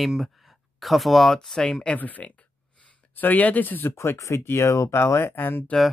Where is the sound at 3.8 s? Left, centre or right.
Left.